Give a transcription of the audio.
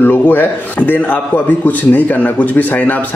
लोगो है। Then आपको अभी कुछ नहीं करना, कुछ भी साइन अप।